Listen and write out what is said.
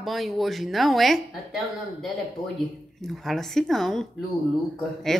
Banho hoje não, é? Até o nome dela é podre. Não fala assim, não. Luluca. É.